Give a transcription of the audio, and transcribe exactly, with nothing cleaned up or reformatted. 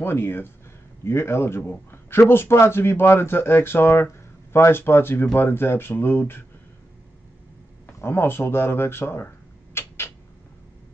twentieth, you're eligible. Triple spots if you bought into X R. Five spots if you bought into Absolute. I'm all sold out of X R.